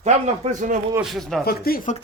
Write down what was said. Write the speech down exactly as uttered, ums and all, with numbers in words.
Там написано було шістнадцять. Факти, факти.